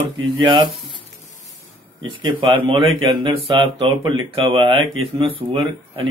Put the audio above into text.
कीजिए आप, इसके फार्मूले के अंदर साफ तौर पर लिखा हुआ है कि इसमें शुगर यानी।